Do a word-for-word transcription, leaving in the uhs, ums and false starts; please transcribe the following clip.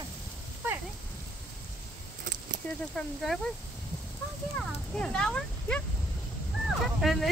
Where? See it from the driveway? Oh, yeah. Yeah. That one? Yeah. Oh. And